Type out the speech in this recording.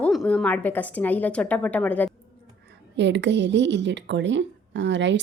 ಮಾಡಬೇಕಷ್ಟೇ. ಇಲ್ಲ ಚೊಟ್ಟ ಪಟ್ಟ ಮಾಡಿದ್ರೆ ಎಡಗೈಯಲ್ಲಿ ಇಲ್ಲಿ ಇಟ್ಕೊಳ್ಳಿ, ರೈಟ್.